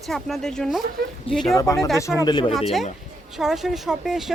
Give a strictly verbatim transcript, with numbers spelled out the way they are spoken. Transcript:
আপনাদের জন্য ভিডিও কলে দেখার অপশন আছে, সরাসরি শপে এসে।